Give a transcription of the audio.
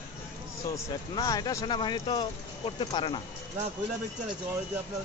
So sad না, এটা সেনাবাহিনী তো করতে পারে না। না, কইলা বেচা। আপনার।